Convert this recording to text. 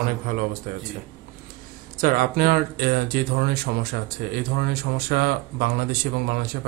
অনেক ভালো অবস্থায় আছে। স্যার, আপনার যে ধরনের সমস্যা আছে, এই ধরনের সমস্যা বাংলাদেশে এবং বাংলাদেশের